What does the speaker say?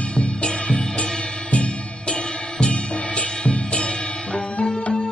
(no speech)